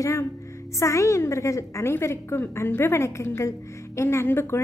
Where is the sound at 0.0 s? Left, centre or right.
Left.